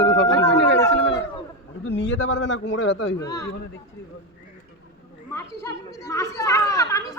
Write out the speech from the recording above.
শুধু নিয়ে যেতে পারবে না, কোমরে ব্যথা হয়ে যাবে। মাসি।